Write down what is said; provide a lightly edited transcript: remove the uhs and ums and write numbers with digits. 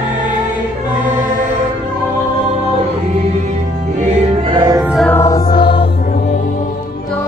Per noi il prezioso frutto.